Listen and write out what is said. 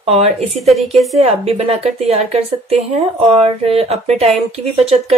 और इसी तरीके से आप भी बनाकर तैयार कर सकते हैं और अपने टाइम की भी बचत कर।